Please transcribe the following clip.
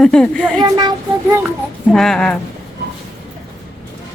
જોયો ના તો જોઈ. હા.